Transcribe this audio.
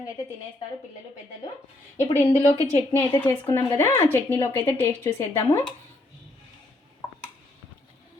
అయితే తినేస్తారు పిల్లలు పెద్దలు. ఇప్పుడు ఇందులోకి చట్నీ అయితే చేసుకున్నాం కదా, ఆ చట్నీలోకి అయితే టేస్ట్ చూసేద్దాము.